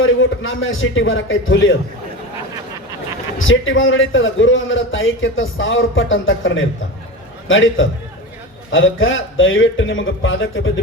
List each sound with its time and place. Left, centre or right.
0.0 s a man's voice: left
3.3 s a man's voice: left